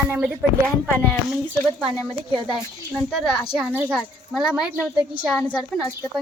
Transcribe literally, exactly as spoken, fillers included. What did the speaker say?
पाण्यामध्ये पडली आहे आणि पाण्या मुंगीसोबत पाण्यामध्ये खेळत आहे. नंतर शहाणं झाड, मला माहीत नव्हतं की शहाणं झाड पण असतं पण.